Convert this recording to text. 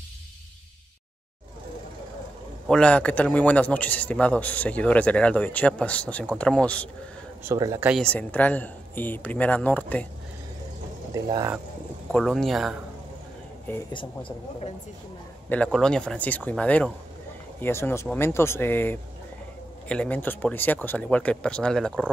Hola, ¿qué tal? Muy buenas noches, estimados seguidores del Heraldo de Chiapas. Nos encontramos sobre la calle Central y Primera Norte de la colonia Francisco I. Madero. Y hace unos momentos elementos policíacos, al igual que el personal de la Cruz